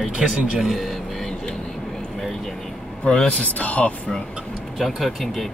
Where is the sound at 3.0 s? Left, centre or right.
Left.